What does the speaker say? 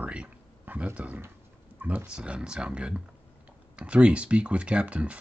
That doesn't sound good. 3. Speak with Captain.